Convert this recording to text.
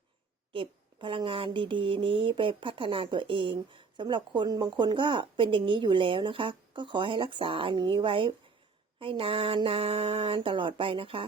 เก็บพลังงานดีๆ นี้ไปพัฒนาตัวเองสำหรับคนบางคนก็เป็นอย่างนี้อยู่แล้วนะคะ ก็ขอให้รักษาอันนี้ไว้ ให้นานๆตลอดไปนะคะ